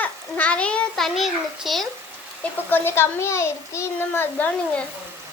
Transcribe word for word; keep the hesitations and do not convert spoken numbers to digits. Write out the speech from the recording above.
நிறைய தண்ணி இருந்துச்சு, இப்போ கொஞ்சம் கம்மியாக இருக்குது. இந்த மாதிரி தான் நீங்கள்.